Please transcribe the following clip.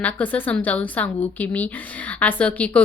कसं समजावून सांगू की मी असं की करू.